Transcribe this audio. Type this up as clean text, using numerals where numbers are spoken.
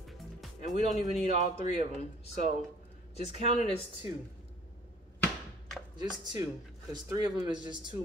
And we don't even need all three of them. So just count it as two. Just two, because three of them is just too